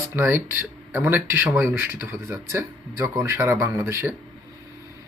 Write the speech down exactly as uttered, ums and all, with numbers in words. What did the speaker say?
Night এমন একটি সময় অনুষ্ঠিত হতে যাচ্ছে যখন সারা বাংলাদেশে।